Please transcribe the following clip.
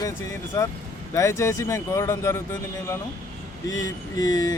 చేయండి సార్. దయచేసి మేము కోరడం జరుగుతుంది మిమ్మల్ని. ఈ ఈ.